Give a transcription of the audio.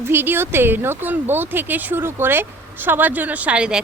ভিডিওতে নতুন বউ থেকে শুরু করে সবার জন্য শাড়ি।